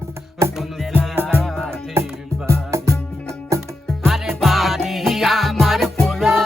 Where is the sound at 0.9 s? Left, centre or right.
Right.